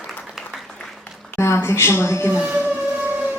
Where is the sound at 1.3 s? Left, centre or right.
Left.